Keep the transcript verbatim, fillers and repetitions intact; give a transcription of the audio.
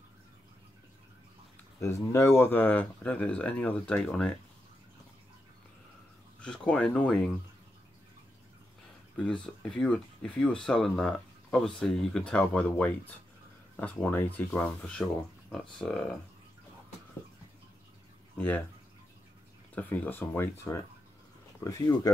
There's no other, I don't think there's any other date on it, which is quite annoying, because if you were, if you were selling that, obviously you can tell by the weight. That's one eighty gram for sure. That's, uh, yeah, definitely got some weight to it. But if you were